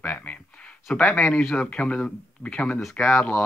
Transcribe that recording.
Batman. So Batman ends up becoming this guy.